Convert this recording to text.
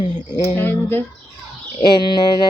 And And.